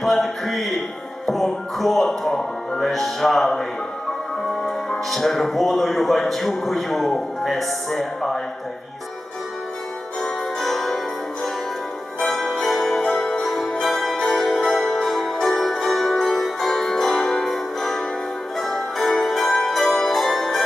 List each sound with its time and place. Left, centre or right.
0.0 s speech: centre
5.1 s speech: centre
10.2 s music: centre
12.2 s music: centre